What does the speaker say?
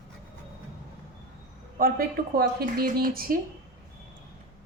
অল্প একটু খোয়া ক্ষীর দিয়ে নিয়েছি।